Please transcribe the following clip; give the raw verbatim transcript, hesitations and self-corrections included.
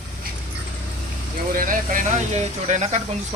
ఎవరైనా ఎక్కడైనా ఏ చోటైనా కట్టుకొని చూసుకో.